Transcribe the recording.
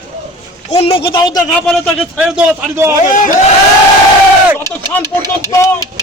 অন্য কোথাও দেখা পেলে তাকে ছেড়ে দেওয়া, ছাড়ি দেওয়া হবে না। যতক্ষণ পর্যন্ত।